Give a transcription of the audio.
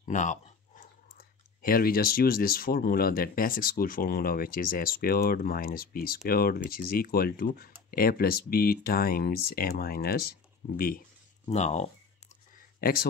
Now here we just use this formula, that basic school formula, which is a squared minus b squared, which is equal to a plus b times a minus b. Now x.